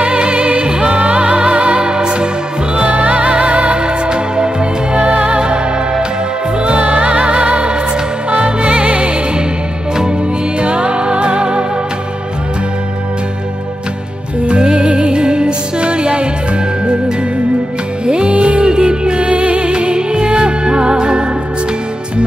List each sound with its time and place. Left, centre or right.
0.0 s music: right
6.6 s music: right
10.6 s music: right
14.4 s music: right
18.0 s music: right
19.7 s music: right